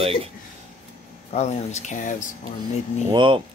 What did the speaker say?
Leg. Probably on his calves or mid-knee. Well,